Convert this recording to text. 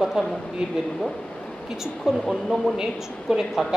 কথা মুখ দিয়ে বেরুল। কিছুক্ষণ অন্যমনে চুপ করে থাকার।